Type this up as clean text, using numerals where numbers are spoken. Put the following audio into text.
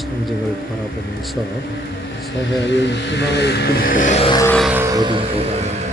상징을 바라보면서 새해의 희망을 꿈꾸고 어둠보다는.